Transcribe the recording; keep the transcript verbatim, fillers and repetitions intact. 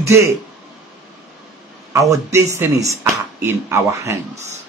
Today, our destinies are in our hands.